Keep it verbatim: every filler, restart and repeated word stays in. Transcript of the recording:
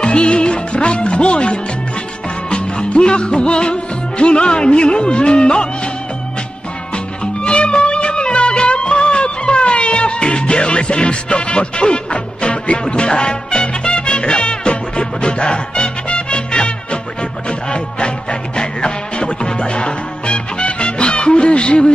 И разбоя на хвостуна не нужен нож. Ему немного подпоешь. И делай с ним что хочешь. Покуда живы.